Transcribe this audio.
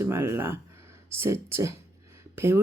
말라. 셋째, 배울.